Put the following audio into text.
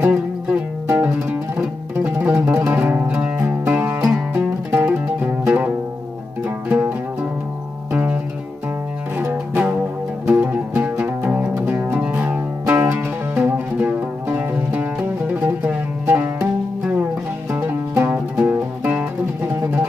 (no speech)